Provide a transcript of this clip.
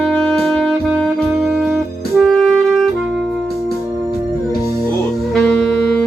Good.